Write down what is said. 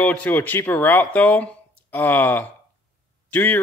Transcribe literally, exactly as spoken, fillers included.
Go to a cheaper route though, uh, do your